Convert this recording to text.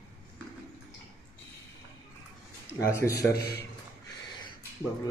Ashish sir.